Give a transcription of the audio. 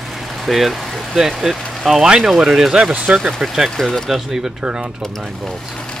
See, oh, I know what it is. I have a circuit protector that doesn't even turn on till 9 volts.